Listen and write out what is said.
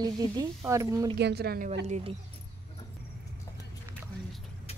दीदी और मुर्गियां चराने वाली दीदी।